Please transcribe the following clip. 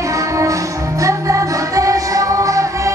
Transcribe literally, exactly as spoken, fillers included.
Levantando o Tejo.